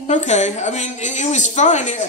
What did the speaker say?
Okay, I mean, it was fine.